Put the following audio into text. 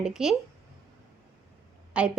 అయిపోయింది.